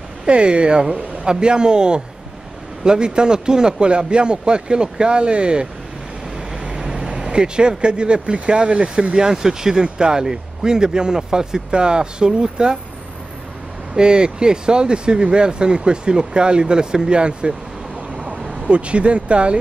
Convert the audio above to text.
E abbiamo la vita notturna qual è? Abbiamo qualche locale che cerca di replicare le sembianze occidentali, quindi abbiamo una falsità assoluta e che i soldi si riversano in questi locali delle sembianze occidentali.